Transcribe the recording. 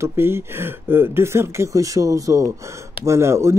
Pays de faire quelque chose, voilà, au